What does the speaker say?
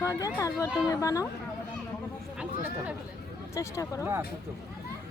আগে, তারপর তুমি বানাও, চেষ্টা করো। না, করতে।